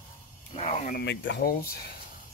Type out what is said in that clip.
Now I'm gonna make the holes.